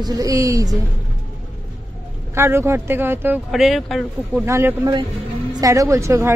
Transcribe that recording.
এই যে কারোর ঘর থেকে হয়তো ঘরের কারোর কুকুর, নাহলে এরকম ভাবে স্যারও বলছে ঘর।